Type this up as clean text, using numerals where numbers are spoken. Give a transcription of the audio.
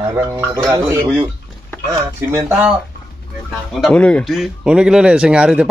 Bareng terus aku guyu. Si mental. Mental. Ngono iki lho, Lek, sing ngarit.